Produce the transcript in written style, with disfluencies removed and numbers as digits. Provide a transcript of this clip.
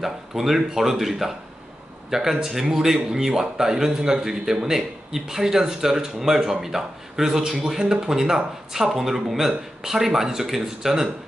돈을 벌어들이다. 약간 재물의 운이 왔다 이런 생각이 들기 때문에 이 8이라는 숫자를 정말 좋아합니다. 그래서 중국 핸드폰이나 차 번호를 보면 8이 많이 적혀있는 숫자는